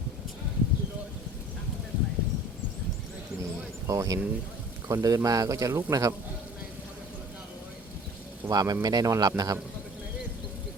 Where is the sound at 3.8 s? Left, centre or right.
Right.